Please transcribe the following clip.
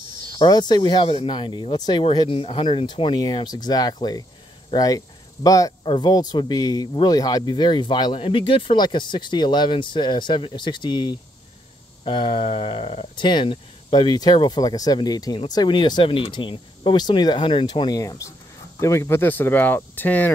Or let's say we have it at 90. Let's say we're hitting 120 amps exactly, right? But our volts would be really high, be very violent, and be good for like a 60, 11, 60, 10, but it'd be terrible for like a 70, 18. Let's say we need a 70, 18, but we still need that 120 amps. Then we can put this at about 10.